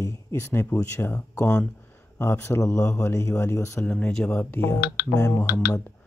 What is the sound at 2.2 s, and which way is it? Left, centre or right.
Speech, left.